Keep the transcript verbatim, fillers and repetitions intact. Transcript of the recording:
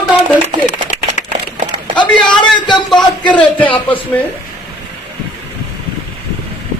ढंग के। अभी आ रहे थे, हम बात कर रहे थे आपस में।